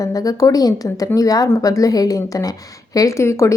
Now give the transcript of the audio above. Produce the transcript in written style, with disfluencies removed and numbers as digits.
ಅಂದಾಗ ಕೊಡಿ ಅಂತಂತಾರೆ. ನೀವು ಯಾರು ಮೊದಲು ಹೇಳಿ ಅಂತಾನೆ. ಹೇಳ್ತೀವಿ ಕೊಡಿ.